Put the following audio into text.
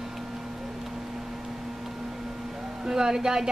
We got a guy.